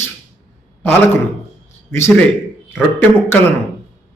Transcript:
పాలకులు విసిరే రొట్టె ముక్కలను.